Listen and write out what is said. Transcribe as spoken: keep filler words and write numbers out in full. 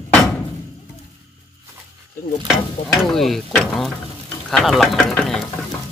Ôi, cổ nó khá là lỏng đấy cái này.